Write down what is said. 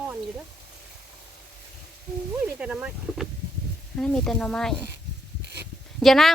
อ่อนอยู่เด้อ อุ้ย มีแต่หน่อไม้ อันนั้นมีแต่หน่อไม้ อย่านาง